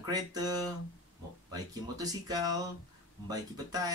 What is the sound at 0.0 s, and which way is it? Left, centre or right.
Speech, centre.